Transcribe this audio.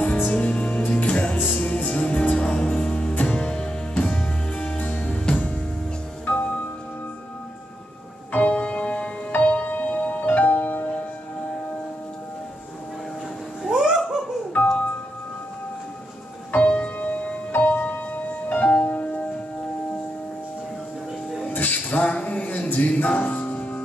Die Grenzen sind auf. Wir sprangen in die Nacht.